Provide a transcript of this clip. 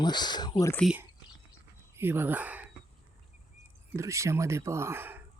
मस्त वरती हे बघा, दृश्यामध्ये पहा.